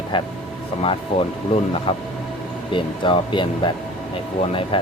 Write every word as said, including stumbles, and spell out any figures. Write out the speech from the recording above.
iPad สมาร์ทโฟนทุกรุ่นนะครับ เปลี่ยนจอเปลี่ยนแบต iPhone iPad.